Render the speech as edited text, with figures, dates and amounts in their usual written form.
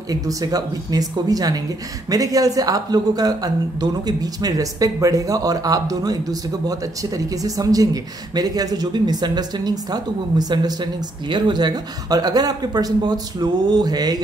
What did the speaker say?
एक दूसरे का वीकनेस को भी जानेंगे। मेरे ख्याल से आप लोगों का दोनों के बीच में रिस्पेक्ट बढ़ेगा और आप दोनों एक दूसरे को बहुत अच्छे तरीके से समझेंगे। मेरे ख्याल से जो भी मिसअंडरस्टैंडिंग्स था तो वो मिसअंडरस्टैंडिंग्स क्लियर हो जाएगा। और अगर आपके पर्सन बहुत स्लो है।